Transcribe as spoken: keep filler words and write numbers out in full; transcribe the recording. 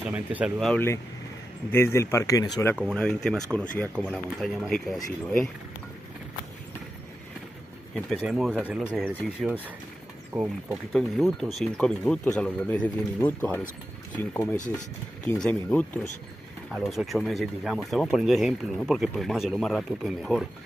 Saludable desde el Parque Venezuela, Comuna veinte, más conocida como la Montaña Mágica de Siloé. Empecemos a hacer los ejercicios con poquitos minutos, cinco minutos, a los dos meses diez minutos, a los cinco meses quince minutos, a los ocho meses, digamos. Estamos poniendo ejemplos, ¿no? Porque podemos hacerlo más rápido, pues mejor.